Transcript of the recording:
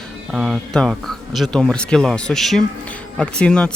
Так, житомирські ласощі. Акційна.